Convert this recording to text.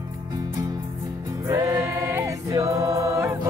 Raise your